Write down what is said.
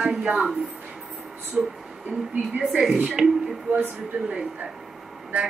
So in previous edition it was written like that. That